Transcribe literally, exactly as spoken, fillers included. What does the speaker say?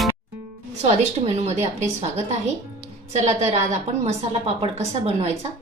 स्वादिष्ट मेनूमध्ये आपले स्वागत आहे. चला तर आज आपण मसाला पापड कसा बनवायचा.